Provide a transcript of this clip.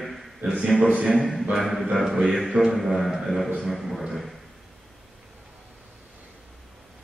El 100% va a ejecutar proyectos en la próxima convocatoria.